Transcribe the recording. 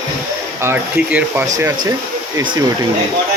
আর ঠিক এর পাশে আছে AC waiting room.